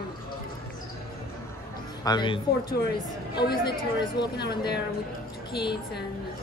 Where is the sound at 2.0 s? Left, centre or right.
Centre.